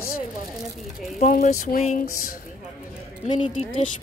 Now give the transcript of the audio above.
Boneless wings, mini deep dish.